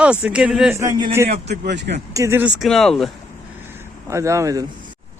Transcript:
Olsun, kedi de Elimizden geleni yaptık başkan. Kedi rızkını aldı. Hadi devam edelim.